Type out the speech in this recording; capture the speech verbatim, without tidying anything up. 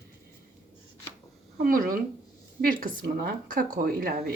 Hamurun bir kısmına kakao ilave.